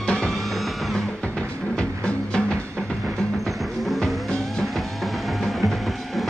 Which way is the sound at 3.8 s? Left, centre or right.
Centre.